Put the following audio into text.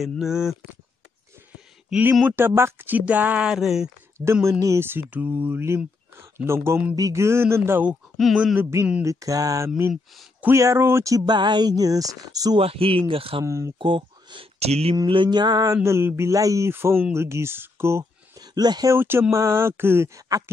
Na li mu tabax ci daara dama ne si du lim. Ndongom bi gën a ndaw mën a bind kaamin. Ku yaroo ci Baay Ñas su waxi nga xam ko. Tilim la ñaanal bi lay faw nga gis ko. La xew ca Màkk ak.